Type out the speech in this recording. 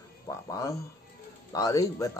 बाबा तारीख।